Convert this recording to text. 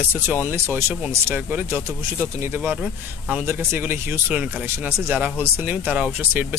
হচ্ছে অনলি 650 টাকা করে, যত খুশি তত নিতে পারবেন। আমাদের কাছে এগুলো হিউজ পরিমাণ কালেকশন আছে। যারা হোলসেল নেবেন তারা অবশ্যই সেট বাই।